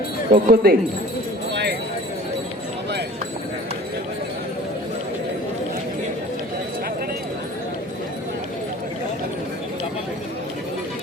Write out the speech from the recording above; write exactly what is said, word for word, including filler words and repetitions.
తొక్కుంది.